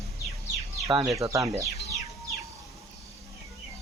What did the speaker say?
तांब्याचा तांब्या.